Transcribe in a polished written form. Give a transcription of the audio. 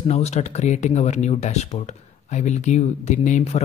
Now start creating our new dashboard. I will give the name for